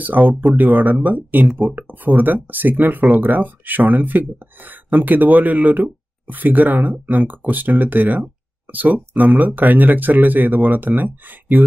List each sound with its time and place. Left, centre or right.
0.0 s speech: right